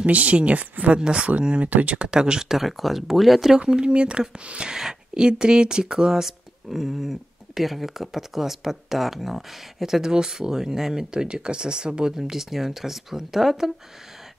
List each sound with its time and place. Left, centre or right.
0.0 s speech: right
2.0 s speech: centre
3.5 s speech: right; by 13.7 s centre